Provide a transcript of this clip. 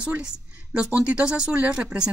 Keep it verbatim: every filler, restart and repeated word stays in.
Azules. Los puntitos azules representan